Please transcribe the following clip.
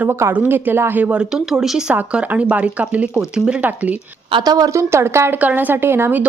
सर्व काढून घेतलेला आहे. वरतून थोडीशी साखर आणि बारीक कापलेली कोथिंबीर टाकली. आता वरतून तडका ॲड करण्यासाठी आहे ना मी.